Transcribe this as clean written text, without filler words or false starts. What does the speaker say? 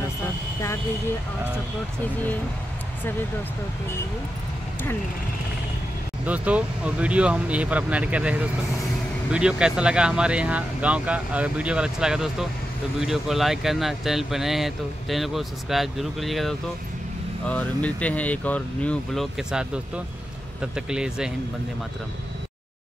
सा प्यार दीजिए और सपोर्ट कीजिए। सभी दोस्तों के लिए धन्यवाद। दोस्तों वीडियो हम यहीं पर अपना एड कर रहे हैं दोस्तों। वीडियो कैसा लगा हमारे यहाँ गांव का? अगर वीडियो अगर अच्छा लगा दोस्तों तो वीडियो को लाइक करना, चैनल पर नए हैं तो चैनल को सब्सक्राइब जरूर करिएगा दोस्तों। और मिलते हैं एक और न्यू ब्लॉग के साथ दोस्तों, तब तक के लिए जय हिंद, वंदे मातरम।